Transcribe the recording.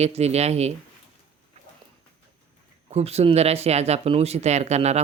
घेतलेली आहे. खूप सुंदर अशी आज आपण उशी तयार करणार आहोत.